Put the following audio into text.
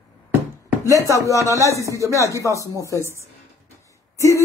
Later, we will analyze this video. May I give her some more first.